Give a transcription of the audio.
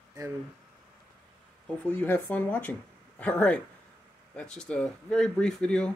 And hopefully you have fun watching. All right, that's just a very brief video.